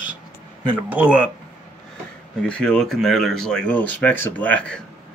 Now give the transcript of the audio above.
And then it blew up. Like if you look in there, there's like little specks of black.